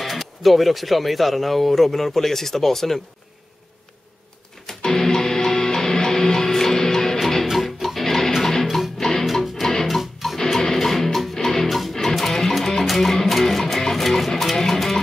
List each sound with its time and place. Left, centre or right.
0.0 s speech: centre
4.6 s music: centre
7.5 s music: centre
9.2 s music: centre
9.6 s music: centre
9.8 s music: centre
10.4 s music: centre
11.7 s music: centre